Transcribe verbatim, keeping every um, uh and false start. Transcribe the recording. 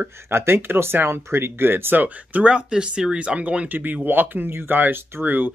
I think it'll sound pretty good. So throughout this series, I'm going to be walking you guys through